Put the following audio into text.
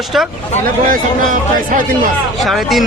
বয়সটা? এটা বয়স আপনার প্রায় 3.5 মাস। 3.5।